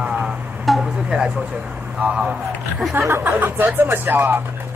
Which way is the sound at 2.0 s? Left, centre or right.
Centre.